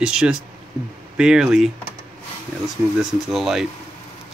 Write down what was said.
It's just barely, yeah, let's move this into the light.